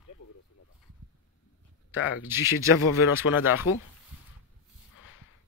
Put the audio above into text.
Tak, dzisiaj drzewo wyrosło na dachu.